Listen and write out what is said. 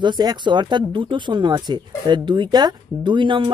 10 100, অর্থাৎ দুটো শূন্য আছে, তাহলে দুইটা 2 নম্বর।